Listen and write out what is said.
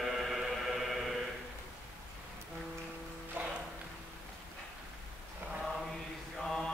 Tommy's gone.